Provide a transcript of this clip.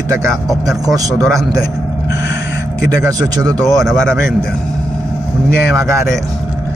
Che ho percorso durante chiddu ca è succeduto ora, veramente. Non è magari.